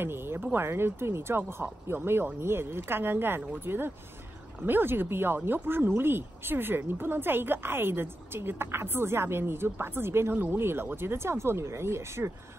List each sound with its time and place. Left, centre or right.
0.0 s speech: right